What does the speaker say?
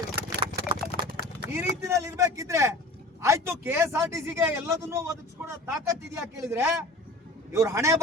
ಈ ರೀತಿನಲ್ಲಿ ಇರ್ಬೇಕಿದ್ರೆ ಆಯ್ತು, ಕೆಎಸ್ಆರ್ಟಿಸಿಗೆ ಎಲ್ಲದನ್ನೂ ಒದಗಿಸ್ಕೊಡೋ ತಾಕತ್ತಿದ್ಯಾ ಕೇಳಿದ್ರೆ ಇವ್ರ ಹಣೆ.